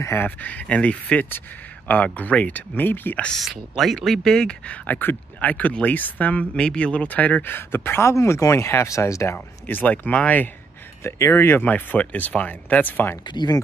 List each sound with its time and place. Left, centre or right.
0.0 s speech: left
0.4 s speech: left
3.4 s speech: centre; by 9.4 s left
9.7 s speech: left
11.1 s speech: left
11.6 s speech: left
13.3 s speech: left